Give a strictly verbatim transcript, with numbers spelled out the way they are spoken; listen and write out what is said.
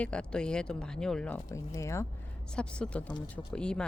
또 얘도 많이 올라오고 있네요. 삽수도 너무 좋고 이만.